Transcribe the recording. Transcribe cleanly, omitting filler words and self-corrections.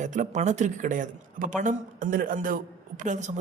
பணத்திற்கு கிடையாது. அப்போ பணம் அந்த அந்த ஒப்பிடாத.